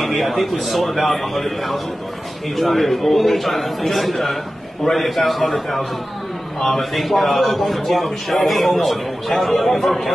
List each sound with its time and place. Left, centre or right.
0.0 s a man's voice: centre